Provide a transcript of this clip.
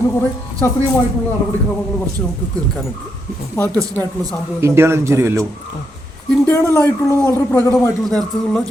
കുറേ ശാസ്ത്രീയമായിട്ടുള്ള നടപടിക്രമങ്ങൾ കുറച്ച് നമുക്ക് തീർക്കാനുണ്ട്. അപ്പോൾ ആ ടെസ്റ്റിനായിട്ടുള്ള sample. Internal injury വല്ലതും? ഇന്റേണൽ ആയിട്ടുള്ള വളരെ പ്രകടമായിട്ടുള്ള നേരത്തെ ഉള്ള.